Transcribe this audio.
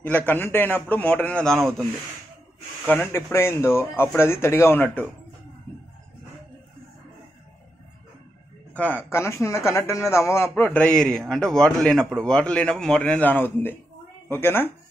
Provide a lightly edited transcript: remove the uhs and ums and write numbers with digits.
ఇలా కనెక్ట్ అయినప్పుడు మోటార్ అనేది ఆన్ అవుతుంది. కనెక్ట్ ఎప్పుడైందో అప్పుడు అది తడిగా ఉన్నట్టు. కనెక్ట్ అనేది అవ్వనప్పుడు డ్రై ఏరియా, అంటే వాటర్ లేనప్పుడు మోటార్ అనేది ఆన్ అవుతుంది. ఓకేనా?